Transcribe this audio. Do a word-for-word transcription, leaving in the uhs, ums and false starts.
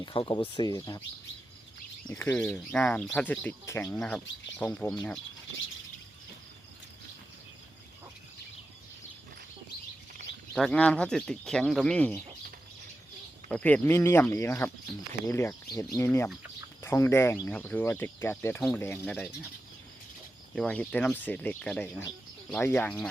เขาก็บ่ซื้อนะครับ นี่คืองานพลาสติกแข็งนะครับของผมนะครับ จากงานพลาสติกแข็งก็มี ประเภทมีเนียมอีกนะครับใครจะเรียกเห็ดมีเนียมทองแดงนะครับคือว่าจะแกะแต่ทองแดงก็ได้นะครับ หรือว่าเห็ดแต่น้ำเศษเหล็กก็ได้นะครับ หลายอย่างมาก